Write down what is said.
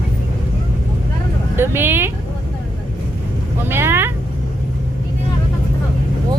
Dumi, ಒಮ್ಯಾ.